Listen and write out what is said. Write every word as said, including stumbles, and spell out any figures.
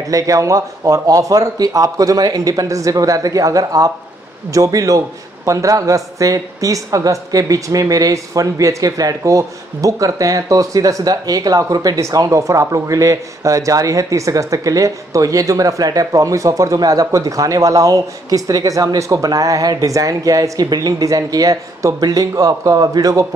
लेके आऊँगा। और ऑफ़र कि आपको जो मैंने इंडिपेंडेंस डे पे बताया था कि अगर आप जो भी लोग पंद्रह अगस्त से तीस अगस्त के बीच में मेरे इस one B H K flat को बुक करते हैं तो सीधा सीधा एक लाख रुपए डिस्काउंट ऑफर आप लोगों के लिए जारी है तीस अगस्त तक के लिए। तो ये जो मेरा फ्लैट है प्रॉमिस ऑफर जो मैं आज आपको दिखाने वाला हूँ, किस तरीके से हमने इसको बनाया है, डिज़ाइन किया है, इसकी बिल्डिंग डिज़ाइन की है। तो बिल्डिंग आपका वीडियो को।